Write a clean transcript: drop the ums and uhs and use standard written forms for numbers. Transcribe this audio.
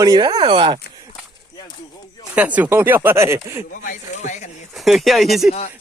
นี่นะว่ะ สูงเพียวอะไร สูงไว้สูงไว้กันดี เพียวอีสิ